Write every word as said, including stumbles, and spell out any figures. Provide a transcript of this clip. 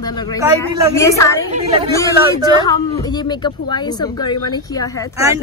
लग रही है। ये सारे ये, ये जो हम ये मेकअप हुआ ये सब गरिमा ने किया है।